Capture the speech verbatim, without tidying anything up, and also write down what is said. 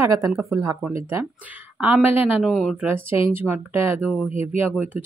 ಆಗೋ ತನಕ ಫುಲ್ ಹಾಕ್ಕೊಂಡಿದ್ದೆ. ಆಮೇಲೆ ನಾನು ಡ್ರೆಸ್ ಚೇಂಜ್ ಮಾಡಿಬಿಟ್ಟೆ, ಅದು ಹೆವಿ ಆಗೋಯ್ತು.